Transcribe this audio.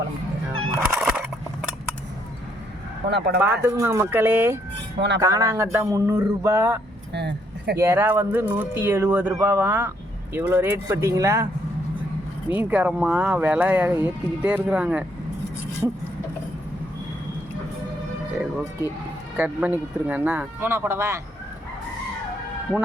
குழம்பு. ஆமாம். மூணா போடவா? பார்த்துக்குங்க மக்களே. மூணா போடவா? காணாங்கத்தான் 300 ரூபா. ஆ. எறா வந்து 170 ரூபாவாம். எவ்வளோ ரேட் பார்த்தீங்களா? மீன்காரம்மா விலை ஏற்றிக்கிட்டே இருக்கிறாங்க. சரி, ஓகே, கட் பண்ணி கொடுத்துருங்க அண்ணா. மூணா போடவா?